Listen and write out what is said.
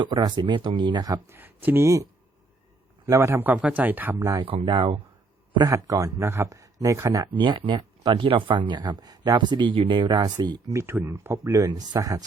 ราศีเมษตรงนี้นะครับ ทีนี้ เรามาทำความเข้าใจไทม์ไลน์ของดาว พฤหัสก่อนนะครับ ในขณะเนี้ยเนี่ยตอนที่เราฟังเนี่ยครับดาวพฤหัสบดีอยู่ในราศีมิถุนภพเรือนสหัส